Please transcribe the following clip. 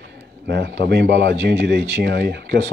Né? Tá bem embaladinho direitinho aí. Aqui é só.